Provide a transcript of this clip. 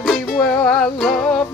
Be well, I love.